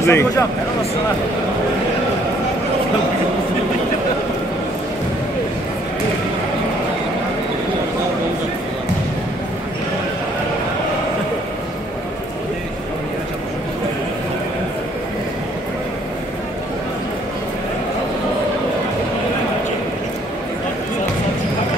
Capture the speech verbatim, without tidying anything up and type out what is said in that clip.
Hocam helal olsun sana.